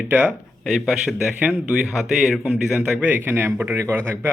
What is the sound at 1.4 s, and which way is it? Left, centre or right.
Speech, right.